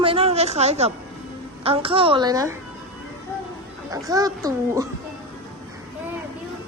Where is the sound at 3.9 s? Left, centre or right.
Centre.